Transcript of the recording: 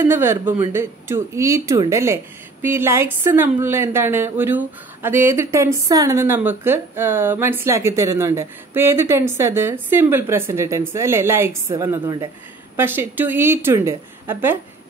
എന്ന വെർബുമുണ്ട്, ടു ഈറ്റും ഉണ്ട് അല്ലേ? ഇപ്പം ഈ ലൈക്സ് നമ്മൾ എന്താണ് ഒരു അതേത് ടെൻസ് ആണെന്ന് നമുക്ക് മനസ്സിലാക്കി തരുന്നുണ്ട്. അപ്പൊ ഏത് ടെൻസ് അത്? Simple present tense അല്ലേ, ലൈക്സ് വന്നതുകൊണ്ട്. പക്ഷെ ടു ഈറ്റ് ഉണ്ട്. അപ്പൊ